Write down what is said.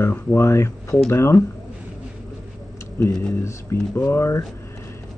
Y pull down is B bar.